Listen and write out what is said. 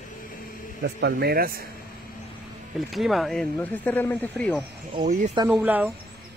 Las palmeras. El clima, no es que esté realmente frío. Hoy está nublado.